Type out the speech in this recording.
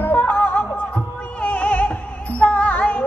บอกช่วย สาย